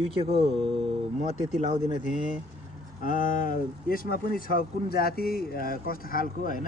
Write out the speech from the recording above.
युकेको म त्यति लाउँदिनँ थिएँ। यसमा पनि छ कुन जाति कस्तो खालको होइन।